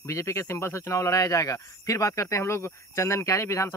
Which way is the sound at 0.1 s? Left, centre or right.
Left.